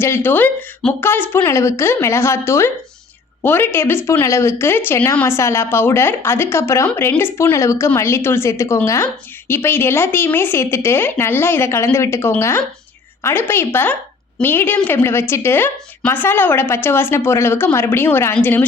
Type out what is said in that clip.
மஞ்சள் தூள், 3/4 ஸ்பூன் அளவுக்கு மிளகாத்தூள், 1 டேபிள் ஸ்பூன் அளவுக்கு சென்னா மசாலா பவுடர், அதுக்கப்புறம் 2 ஸ்பூன் அளவுக்கு மல்லித்தூள் சேர்த்துக்கோங்க. இப்போ இது எல்லாத்தையுமே சேர்த்துட்டு நல்லா இதை கலந்து விட்டுக்கோங்க. அடுப்பை இப்போ மீடியம் ஃப்ளேமில் வச்சுட்டு மசாலாவோட பச்சை வாசனை போகிற அளவுக்கு மறுபடியும் ஒரு 5 நிமிஷம்.